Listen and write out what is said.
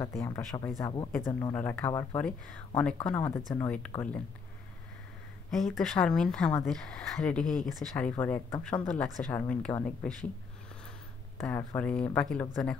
সাথে আমরা সবাই যাব, এজন্য ওনারা খাওয়ার পরে অনেকক্ষণ আমাদের জন্য ওয়েট করলেন। এই তো শারমিন আমাদের রেডি হয়ে গেছে শাড়ি পরে, একদম সুন্দর লাগছে শারমিনকে অনেক বেশি। তারপরে বাকি লোকজন।